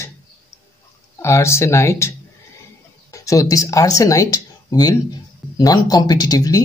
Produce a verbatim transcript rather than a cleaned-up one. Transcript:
Arsenite. So this arsenite will non-competitively.